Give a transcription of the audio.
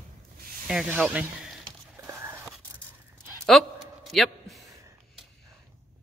Erica, help me. Oh, yep.